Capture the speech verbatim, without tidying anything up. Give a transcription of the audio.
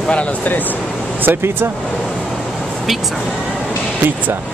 Para los tres. Say pizza? Pizza. Pizza.